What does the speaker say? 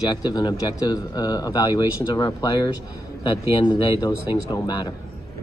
Subjective and objective evaluations of our players, that at the end of the day, those things don't matter.